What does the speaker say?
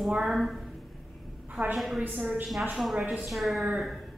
Form, project research, National Register.